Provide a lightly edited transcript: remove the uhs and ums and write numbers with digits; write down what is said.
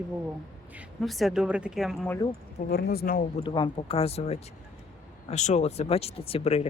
Було. Ну, все добре, таке молю, поверну, знову буду вам показувати. А що оце, бачите, ці брилі?